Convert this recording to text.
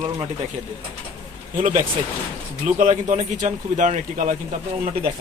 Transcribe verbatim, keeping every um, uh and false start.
ওড়নাটি দেখিয়ে দেয়। এ হলো back side. Blue colour কিন্তু অনেকেই চান, খুবই দারুণ একটি কালার কিন্তু আপনার ওড়নাটি দেখা।